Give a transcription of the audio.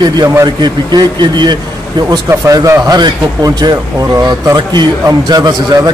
लिए, हमारे KPK के लिए कि उसका फ़ायदा हर एक को पहुँचे और तरक्की हम ज़्यादा से ज़्यादा।